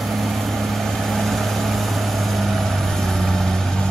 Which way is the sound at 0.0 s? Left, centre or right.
Centre.